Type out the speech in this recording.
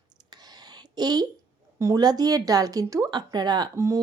এই মূলা দিয়ে ডাল কিন্তু আপনারা মুগ।